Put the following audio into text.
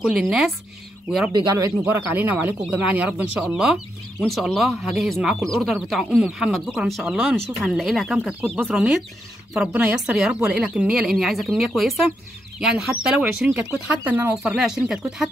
كل الناس، ويا رب يجعله عيد مبارك علينا وعليكم جميعا يا رب ان شاء الله. وان شاء الله هجهز معاكم ال order بتاع ام محمد بكره ان شاء الله، نشوف هنلاقي لها كام كتكوت بزراميط، فربنا ييسر يا رب والاقي لها كمية، لأن هي عايزه كمية كويسة، يعني حتى لو 20 كتكوت، حتى ان أنا اوفر لها 20 كتكوت حتى.